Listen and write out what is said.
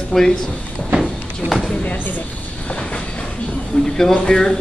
Please. Would you come up here?